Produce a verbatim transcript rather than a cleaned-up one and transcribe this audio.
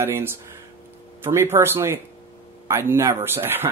Settings. For me personally, I never set.